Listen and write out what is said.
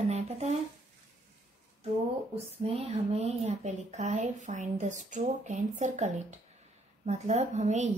करना है पता है? तो उसमें हमें यहाँ पे लिखा है find the stroke and circle it, मतलब हमें।